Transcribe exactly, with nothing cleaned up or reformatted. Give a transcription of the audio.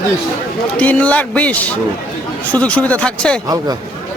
তিন লাখ বিশ। সুযোগ সুবিধা থাকছে? হালকা।